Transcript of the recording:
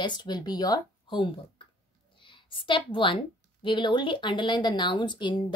Rest will be your homework. Step 1, we will only underline the nouns in